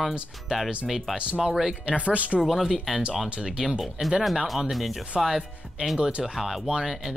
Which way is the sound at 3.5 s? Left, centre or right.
Centre.